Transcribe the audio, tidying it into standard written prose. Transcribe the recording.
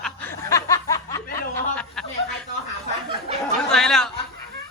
แม่หนูแม่ขายต่อ 5,000 ใส่แล้ว